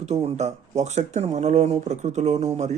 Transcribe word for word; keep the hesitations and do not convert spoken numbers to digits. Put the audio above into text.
ఉంటా. ఒక శక్తిని మనలోనూ, ప్రకృతిలోనూ మరియు.